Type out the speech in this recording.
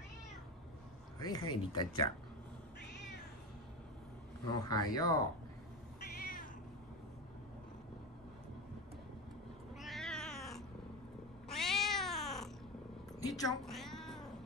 はいはい、リタちゃん。おはよう。りーちゃん。